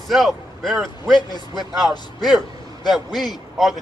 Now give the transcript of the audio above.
Itself beareth witness with our spirit that we are the